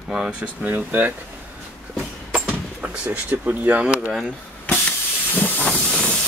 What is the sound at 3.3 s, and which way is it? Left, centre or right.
Speech, right.